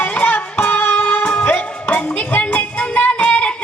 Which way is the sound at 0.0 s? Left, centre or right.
Left.